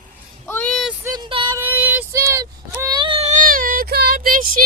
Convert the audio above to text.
Uyusun da büyüsün kardeşim.